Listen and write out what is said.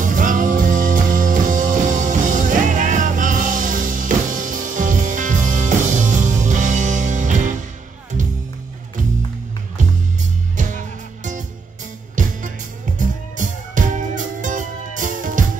Come on, and I'm on.